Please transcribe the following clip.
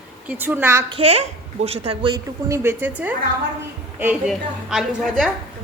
কিছু না খেয়ে বসে থাকবো, এইটুকুনি বেঁচেছে। এই যে আলু ভাজা।